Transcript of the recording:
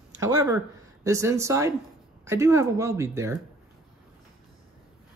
However, this inside, I do have a weld bead there.